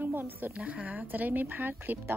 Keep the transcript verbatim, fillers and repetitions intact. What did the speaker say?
ข้างบนสุดนะคะ จะได้ไม่พลาดคลิปต่อ